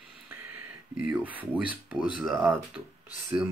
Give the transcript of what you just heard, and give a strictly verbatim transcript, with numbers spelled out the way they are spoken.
Io fui sposato. Se.